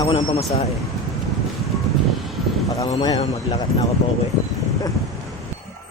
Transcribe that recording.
Ako ng pamasahe. Baka mamaya maglakad na ako pauwi.